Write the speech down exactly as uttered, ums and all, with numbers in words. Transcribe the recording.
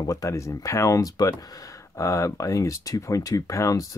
What that is in pounds, but uh, I think it's two point two pounds.